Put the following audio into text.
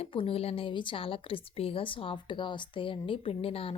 పునుగులు అనేవి చాలా క్రిస్పీగా సాఫ్ట్గా వస్తాయండి. పిండి నాన.